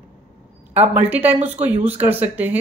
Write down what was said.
आप multi time उसको use कर सकते हैं।